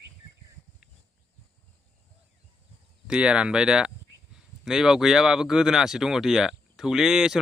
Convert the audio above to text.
दैया रानबाय दा। नैबाव गैयाबाबो गोदोनासो दङ दैया थौलेसो।